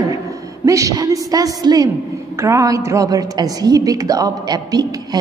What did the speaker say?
مش هنستسلم, cried Robert as he picked up a big.